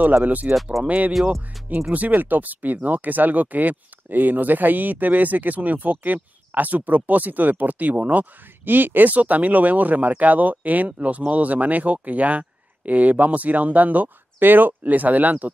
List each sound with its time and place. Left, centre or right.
0.0 s speech: right